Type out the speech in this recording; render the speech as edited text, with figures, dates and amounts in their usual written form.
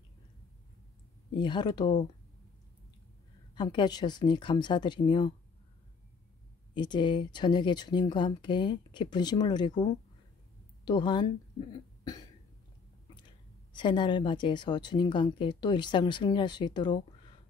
이 하루도 함께 해주셨으니 감사드리며 이제 저녁에 주님과 함께 깊은 쉼을 누리고 또한 새날을 맞이해서 주님과 함께 또 일상을 승리할 수 있도록.